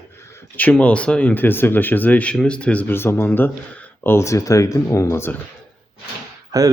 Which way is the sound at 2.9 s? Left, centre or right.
Left.